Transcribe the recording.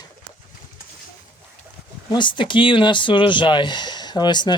Ось такий у нас урожай. Ось.